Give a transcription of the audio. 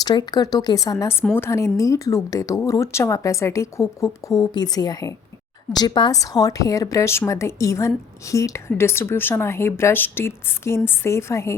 Straight करतो, केसांना smooth आणि नीट लुक देतो. रोजच्या वापरासाठी खूप खूप खूप इझी आहे. जिपास hot hair ब्रशमध्ये even heat distribution आहे. Brush teeth skin safe आहे.